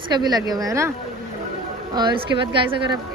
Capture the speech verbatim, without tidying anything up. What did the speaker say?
का भी लगे हुए हैं ना। और इसके बाद गाइस अगर आप।